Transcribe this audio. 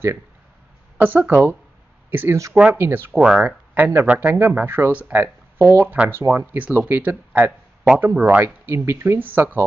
A circle is inscribed in a square and a rectangle measures at 4 times 1 is located at bottom right in between circle.